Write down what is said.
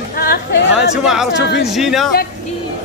ها أنتم عرفتوا فين جينا.